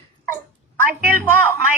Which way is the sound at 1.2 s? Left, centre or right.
Centre.